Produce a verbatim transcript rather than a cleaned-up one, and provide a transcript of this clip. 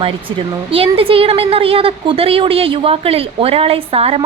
മരിച്ചിരുന്നു. എന്ത് ചെയ്യണമെന്നറിയാതെ കുതറിയോടിയ യുവാക്കളിൽ ഒരാളെ സാരമായി.